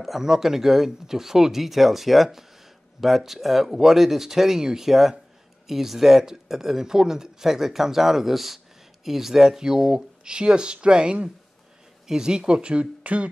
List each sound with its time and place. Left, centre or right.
0.0 s speech: centre; by 13.3 s right